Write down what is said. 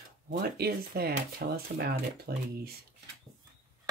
What is that? Tell us about it, please.